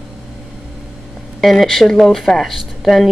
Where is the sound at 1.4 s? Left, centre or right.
Centre.